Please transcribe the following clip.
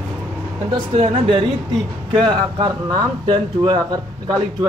Bentuk sederhana dari 3 akar 6 dan 2 akar kali 2.